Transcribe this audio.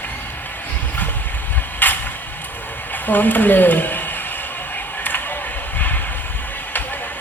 พร้อมกันเลย